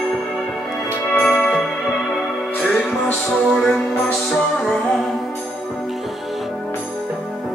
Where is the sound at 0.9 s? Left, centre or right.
Left.